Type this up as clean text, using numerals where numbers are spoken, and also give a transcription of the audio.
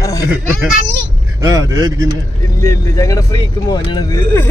ഇല്ല ഇല്ല, ഞങ്ങളുടെ ഫ്രീക്ക് മോനാണത്.